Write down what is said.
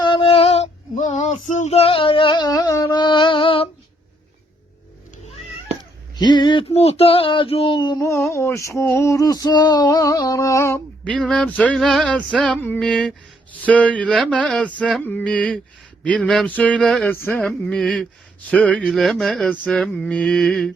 Nasıl dayanam? Yiğit muhtaç olmuş kuru soğanam. Bilmem söylesem mi, söylemesem mi? Bilmem söylesem mi, söylemesem mi?